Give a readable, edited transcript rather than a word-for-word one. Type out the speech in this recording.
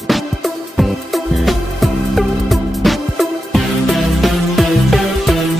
(no speech)